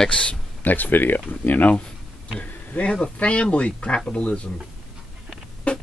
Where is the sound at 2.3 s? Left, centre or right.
Left.